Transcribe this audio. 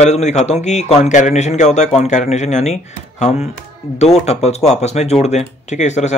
पहले तुम्हें दिखाता हूँ कि कॉन्कैटेनेशन क्या होता है। कॉन्कैटेनेशन यानी हम दो टपल्स को आपस में जोड़ दें, ठीक है। इस तरह से।